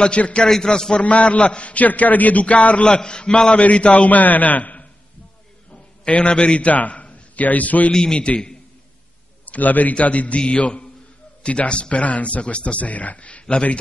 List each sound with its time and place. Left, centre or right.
0.0 s speech: left
0.5 s a man's voice: centre
1.0 s a man's voice: left
6.0 s a man's voice: left
7.9 s speech: centre
9.5 s a man's voice: left
12.8 s a man's voice: left